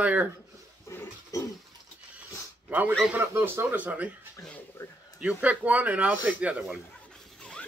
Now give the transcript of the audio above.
Why don't we open up those sodas, honey? Oh, Lord. You pick one, and I'll take the other one.